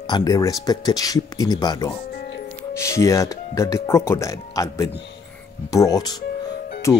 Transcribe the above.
And a respected sheep in Ibadan, shared that the crocodile had been brought to